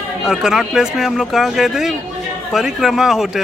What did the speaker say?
और Connaught place में हम लोग कहाँ गए थे? परिक्रमा होटल।